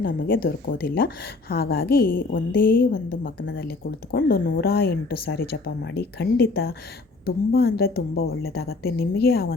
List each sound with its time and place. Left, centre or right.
0.0 s speech: left